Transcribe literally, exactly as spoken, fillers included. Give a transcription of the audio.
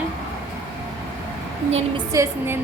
నేను మిస్ చేసింది.